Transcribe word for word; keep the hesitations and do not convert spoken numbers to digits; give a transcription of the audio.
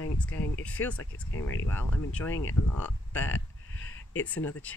It's going, it feels like it's going really well. I'm enjoying it a lot, but it's another change.